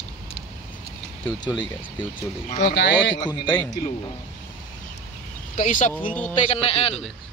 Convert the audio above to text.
Diuculi guys, diuculi. Oh, kae. Oh, digunting. Iki lho. Keisa buntute kenaan.